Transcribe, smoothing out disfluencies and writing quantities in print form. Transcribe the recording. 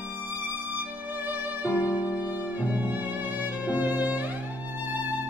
(no speech)